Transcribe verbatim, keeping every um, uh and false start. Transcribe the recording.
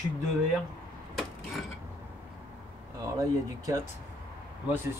Chute de verre. Alors là, il y a du quatre. Moi, c'est